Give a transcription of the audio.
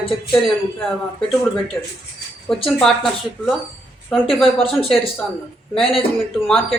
చెప్తే నేను పెట్టుబడి పెట్టాడు. వచ్చిన పార్ట్నర్షిప్లో 25% షేర్ ఇస్తాను అన్నాడు. Management, market.